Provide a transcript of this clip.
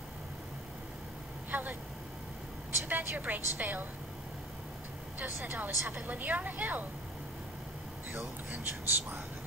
Helen, too bad your brakes fail. Does that always happen when you're on a hill? The old engine smiled.